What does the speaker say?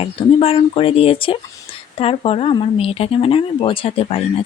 একদমই বারণ করে দিয়েছে। তারপরও আমার মেয়েটাকে মানে আমি বোঝাতে পারি না।